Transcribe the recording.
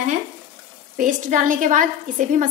है। पेस्ट डालने के बाद इसे भी।